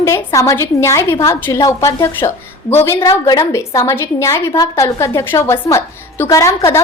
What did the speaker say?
सामाजिक न्याय विभाग जिल्हा उपाध्यक्ष गोविंदराव गडंबे, सामाजिक न्याय विभाग तालुकाध्यक्ष वसमत तुकाराम कदम.